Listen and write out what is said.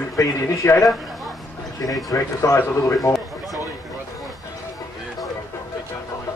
Be the initiator. She needs to exercise a little bit more.